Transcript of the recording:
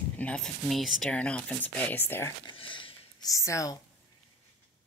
Enough of me staring off in space there. So,